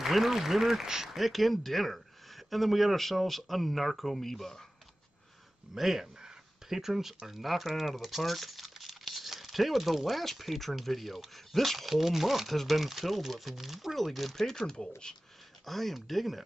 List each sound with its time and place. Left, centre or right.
0.0 s speech: centre
1.1 s speech: centre
5.8 s speech: centre
8.2 s crumpling: centre
10.2 s speech: centre
11.9 s speech: centre
13.9 s speech: centre
14.5 s speech: left
15.6 s speech: centre